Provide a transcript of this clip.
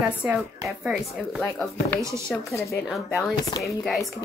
I said at first, like a relationship could have been unbalanced. Maybe you guys could